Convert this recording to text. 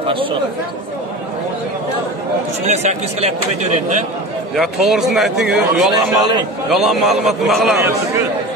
Qashshoq. 3 million 800 qilyapti deb aytaveraymi? Ya to'g'risini ayting, yolg'on ma'lumot nima qilamiz?